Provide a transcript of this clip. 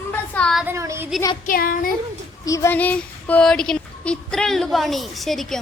സാധനമാണ്. ഇതിനൊക്കെയാണ് ഇവന് പേടിക്കുന്നത്. ഇത്രയുള്ളു പണി ശരിക്കും.